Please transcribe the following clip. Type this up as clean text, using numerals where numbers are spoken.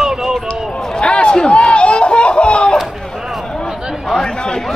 No. Ask him.